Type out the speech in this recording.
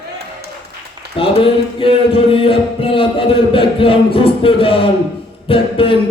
তাদেরকে যদি আপনারা তাদের ব্যাকগ্রাউন্ড খুঁজতে যান, দেখবেন।